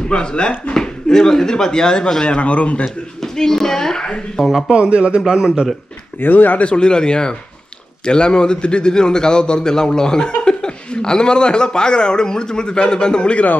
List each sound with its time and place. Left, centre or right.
0.1 s a man's voice: left
0.7 s speech: centre
2.3 s a man's voice: left
3.2 s a child's voice: centre
4.6 s a man's voice: right
6.2 s speech: left
6.6 s a man's voice: left